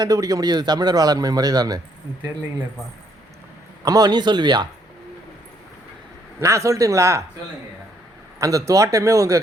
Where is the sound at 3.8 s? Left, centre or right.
Right.